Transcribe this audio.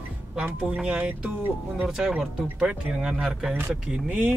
Lampunya itu menurut saya worth to buy dengan harga yang segini.